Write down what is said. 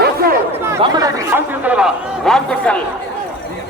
வாழ்த்துக்கள்.